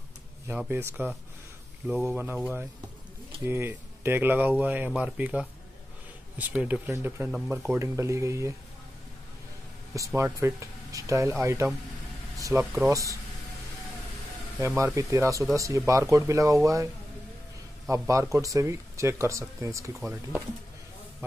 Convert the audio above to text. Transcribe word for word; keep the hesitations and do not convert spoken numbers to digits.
यहाँ पे इसका लोगो बना हुआ है, ये टैग लगा हुआ है M R P का। इस पर different different number coding डली गई है। Smart fit style item slub cross, M R P तेरह सौ दस। ये बार कोड भी लगा हुआ है, आप बार कोड से भी चेक कर सकते हैं इसकी क्वालिटी।